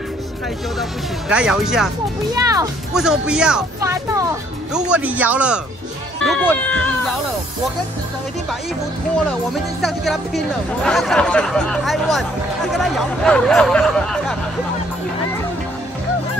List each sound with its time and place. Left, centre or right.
1.3 s speech: centre
2.3 s a child's voice: centre
2.9 s speech: centre
6.2 s speech: centre
9.5 s speech: centre